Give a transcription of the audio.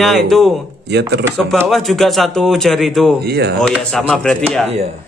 Itu. Ya terus ke bawah juga satu jari itu. Iya. Oh ya sama berarti ya. Iya.